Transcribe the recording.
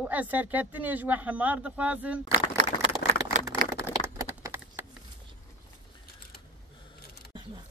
Û ez serkeftinê ji we hemar dixwazim.